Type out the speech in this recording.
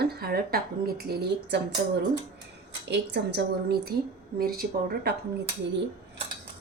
हळद टाकून घेतलेली एक चमचा भरून, एक चमचा भरून इथे मिरची पावडर टाकून घेतलेली आहे.